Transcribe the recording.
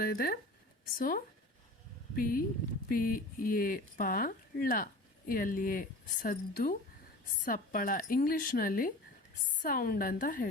ಇದೆ. So P P A ಪ ಳ LA ಸದ್ದು, ಸಪ್ಪಳ. ಇಂಗ್ಲಿಷ್ನಲ್ಲಿ ಸೌಂಡ್ ಅಂತ ಹೇಳಿ.